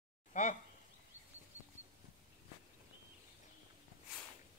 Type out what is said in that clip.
हाँ।